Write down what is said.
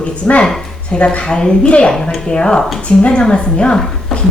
모르겠지만 저희가 갈비를 양념할 때요, 진간장만 쓰면.